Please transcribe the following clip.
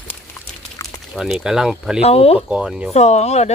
ตอนนี้กำลังผลิตอุปกรณ์อยู่ สองแล้วเด้